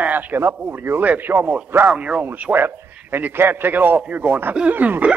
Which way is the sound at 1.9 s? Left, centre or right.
Centre.